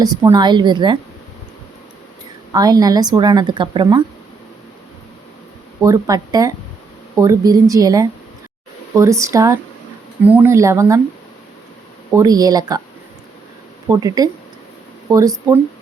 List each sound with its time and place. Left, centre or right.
0.0 s speech: centre
2.5 s speech: centre
5.8 s speech: centre
12.1 s speech: centre
13.9 s speech: centre